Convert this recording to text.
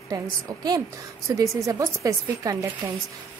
Okay, so this is about specific conductance.